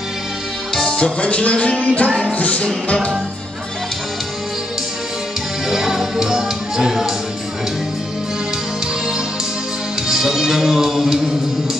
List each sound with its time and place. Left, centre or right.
0.7 s music: left
5.7 s music: centre
10.0 s music: centre